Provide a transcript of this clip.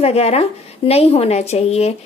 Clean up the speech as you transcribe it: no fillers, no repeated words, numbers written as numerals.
वगैरह नहीं होना चाहिए।